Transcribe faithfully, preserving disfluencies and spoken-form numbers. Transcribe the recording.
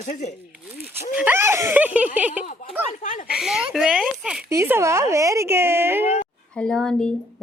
వే తీసావా? Very good. Hello అండి.